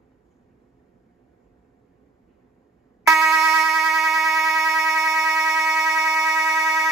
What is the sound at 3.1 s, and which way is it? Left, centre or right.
Telephone bell ringing, centre.